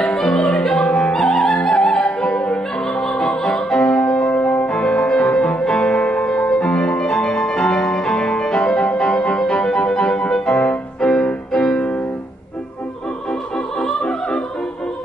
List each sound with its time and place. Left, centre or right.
0.0 s opera: centre
0.8 s music: centre
1.2 s music: centre
1.6 s opera: centre
3.8 s music: left
4.6 s music: centre
13.7 s music: centre